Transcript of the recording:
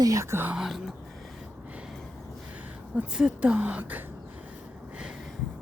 Як гарно. Оце так.